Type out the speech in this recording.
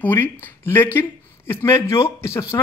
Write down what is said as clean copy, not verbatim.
पूरी, लेकिन इसमें जो एक्सेप्शनल।